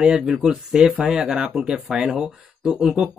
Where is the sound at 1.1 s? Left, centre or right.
Centre.